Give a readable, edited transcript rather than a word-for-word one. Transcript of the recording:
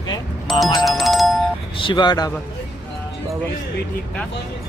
मामा dhaba, Shiva dhaba. Test भी ठीक था।